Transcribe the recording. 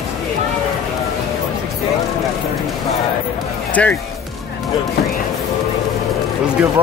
Terry. What's good, bro?